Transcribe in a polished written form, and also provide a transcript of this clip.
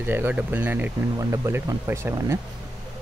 जाएगा। 9989188157 है।